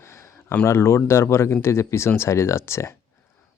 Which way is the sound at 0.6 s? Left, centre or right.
Left.